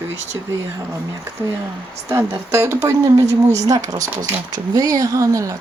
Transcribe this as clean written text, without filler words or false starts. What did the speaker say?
Oczywiście wyjechałam, jak to ja. Standard. To powinien być mój znak rozpoznawczy. Wyjechany.